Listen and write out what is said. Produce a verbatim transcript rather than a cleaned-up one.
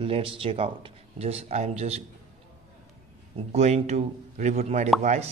Let's check out. Just I'm just going to reboot my device.